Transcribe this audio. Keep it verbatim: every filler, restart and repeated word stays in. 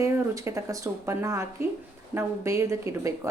ರುಚಿಗೆ ತಕ್ಕಷ್ಟು ಉಪ್ಪನ್ನು ಹಾಕಿ ನಾವು ಬೇಯೋದಕ್ಕೆ ಇಡಬೇಕು.